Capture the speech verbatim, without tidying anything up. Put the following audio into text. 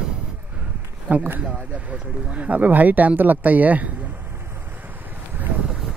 अबे भाई टाइम तो लगता ही है।